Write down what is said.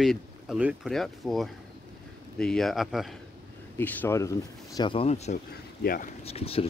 Red alert put out for the upper east side of the South Island, so yeah, it's considered.